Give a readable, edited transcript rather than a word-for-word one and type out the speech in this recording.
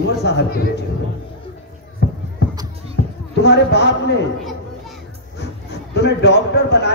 उमर साहब के बेटे हो। तुम्हारे बाप ने तुम्हें डॉक्टर बना।